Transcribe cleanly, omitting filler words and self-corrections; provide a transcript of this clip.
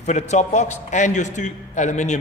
Put a top box and your two aluminium.